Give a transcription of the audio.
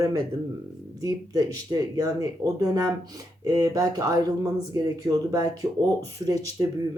Göremedim deyip de işte yani o dönem belki ayrılmanız gerekiyordu. Belki o süreçte büyüme.